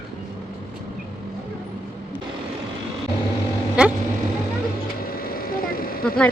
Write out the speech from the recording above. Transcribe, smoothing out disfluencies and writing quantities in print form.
ഏ?